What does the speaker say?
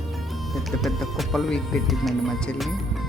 పెద్ద పెద్ద కుప్పలు వీకి పెట్టిందండి మా చెల్లి.